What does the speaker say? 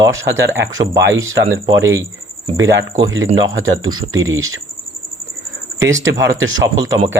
10,122 রানের পরেই বিরাট কোহলির 9,230। টেস্টে ভারতের সফলতম।